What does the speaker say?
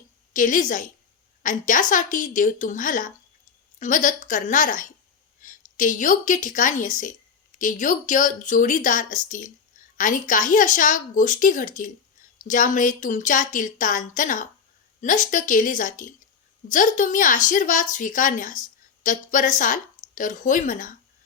केले जाईल आणि त्यासाठी देव तुम्हाला मदत करणार आहे. ते योग्य ठिकाणी असेल, ते योग्य जोडीदार असतील आणि काही अशा गोष्टी घडतील ज्यामुळे तुमच्यातील ताणतणाव नष्ट केले जातील. जर तुम्ही आशीर्वाद स्वीकारण्यास तत्पर असाल तर होय म्हणा.